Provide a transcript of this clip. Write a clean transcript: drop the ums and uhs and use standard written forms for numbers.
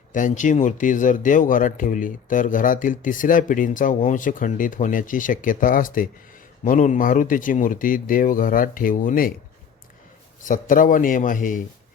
त्यांची मूर्ती जर देवघरात ठेवली तर घरातील तिसऱ्या पिढींचा वंश खंडित होण्याची शक्यता असते. म्हणून मारुतीची मूर्ती देवघरात ठेवू नये. 17वा नियम आहे.